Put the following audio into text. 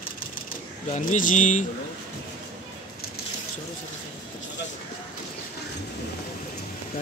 Janhvi ji.